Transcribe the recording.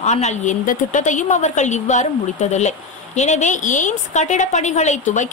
ஆனால் எந்த திட்டத்தையும் அவர்கள் இவ்வாறு முடித்ததில்லை. எனவே எய்ம்ஸ் கட்டிடப் பணிகளை துவக்கி